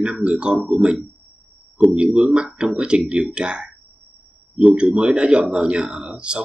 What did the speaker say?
5 người con của mình, cùng những vướng mắc trong quá trình điều tra. Dù chủ mới đã dọn vào nhà ở sau.